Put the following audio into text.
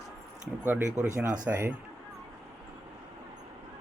Decoration असं आहे.